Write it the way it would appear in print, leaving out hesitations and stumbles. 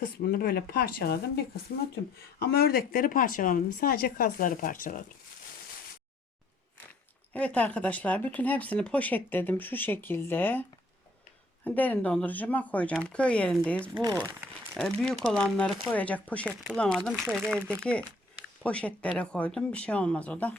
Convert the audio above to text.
Kısmını böyle parçaladım. Bir kısmını tüm. Ama ördekleri parçalamadım. Sadece kazları parçaladım. Evet arkadaşlar, bütün hepsini poşetledim şu şekilde. Derin dondurucuma koyacağım. Köy yerindeyiz. Bu büyük olanları koyacak poşet bulamadım. Şöyle evdeki poşetlere koydum. Bir şey olmaz o da.